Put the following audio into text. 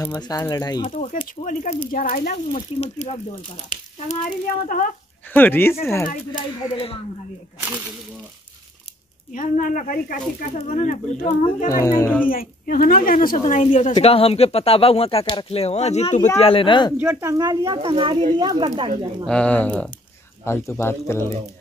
मसान लड़ाई। हाँ तो ओके छुआ लिखा जराइला मट्टी मट्टी रख देवल करा। टंगारी लिया होता हो। अरे टंगारी कुदाई भर देले वहां हवे। यहाँ ना लकड़ी काटी काटा बना ना तो हम जरा नहीं लिए आई। यहाँ ना जाना सतना नहीं लिया। तो का हमके पता बा वहाँ का का रखले हो? अजीब तू बतिया लेना। जो टंगा लिया, टंगारी लिया, गद्दा लिया। हाँ, फालतू बात कर ले।